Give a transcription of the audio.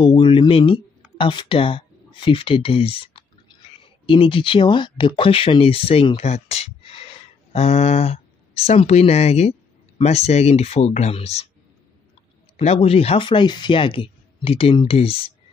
Will remain after 50 days. In Chichewa, the question is saying that sample ina yake mass yake ndi 4 grams, lakuti half life yake ndi 10 days.